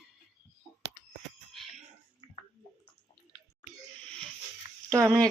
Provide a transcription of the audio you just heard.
তো আমি।